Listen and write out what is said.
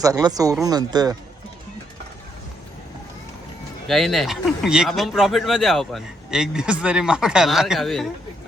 सगळं चोरून नंतर. काही नाही, आपण प्रॉफिट मध्ये आहो पण. एक दिवस तरी मार खायला. मार खावेल.